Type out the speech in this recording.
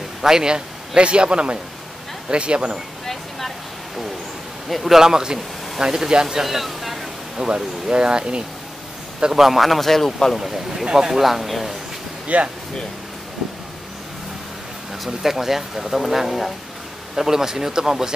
Lain ya. Resi apa namanya? Resi apa namanya? Resi Mardi. Oh, ini udah lama kesini. Nah, itu kerjaan sekarang. Belum, baru. Oh, baru. Ya, ini. Kita kelamaan sama saya lupa loh Mas ya. Lupa pulang. Ya. Iya. Langsung di tag Mas ya. Siapa tahu menang ya. Ntar boleh masukin YouTube sama bosnya.